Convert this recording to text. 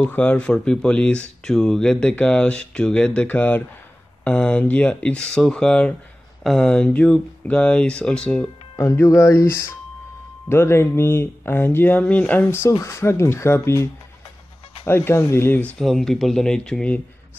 Hard for people is to get the cash, to get the car, and yeah, it's so hard. And you guys also, and you guys donate me, and yeah, I mean, I'm so fucking happy. I can't believe some people donate to me.